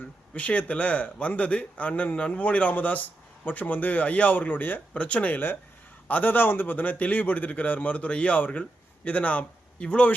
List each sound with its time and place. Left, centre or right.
0.3 s a man's voice: left
4.9 s a man's voice: left
5.3 s speech: left
6.1 s speech: left
8.4 s speech: left